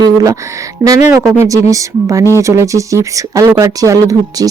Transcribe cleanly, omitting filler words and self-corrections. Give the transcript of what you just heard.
এগুলো নানা রকমের জিনিস বানিয়ে চলেছি। চিপস, আলু কাটছি, আলু ধুচ্ছি।